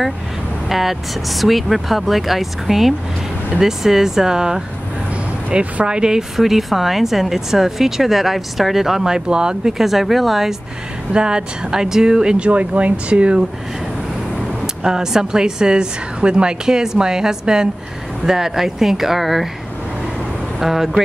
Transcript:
At Sweet Republic Ice Cream. This is a Friday Foodie Finds, and it's a feature that I've started on my blog because I realized that I do enjoy going to some places with my kids, my husband, that I think are great.